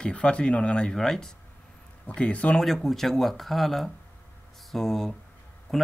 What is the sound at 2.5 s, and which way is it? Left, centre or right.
Speech, centre.